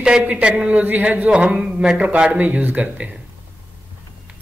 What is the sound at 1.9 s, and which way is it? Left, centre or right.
A man's voice, right.